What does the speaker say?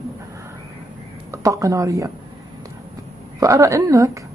طاقة نارية. فأرى أنك.